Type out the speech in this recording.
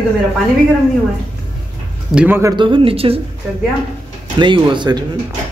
तो मेरा पानी भी गर्म नहीं हुआ है। धीमा कर दो फिर नीचे से। कर दिया। नहीं हुआ सर।